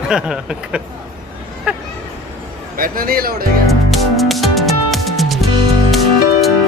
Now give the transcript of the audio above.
बैठना नहीं अलाउड है क्या?